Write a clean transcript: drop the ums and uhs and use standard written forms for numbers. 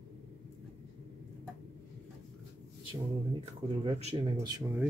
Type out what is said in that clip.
Ćemo da nikako drugačije, nego ćemo da vidimo.